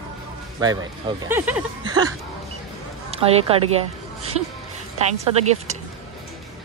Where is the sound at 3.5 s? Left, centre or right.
Centre.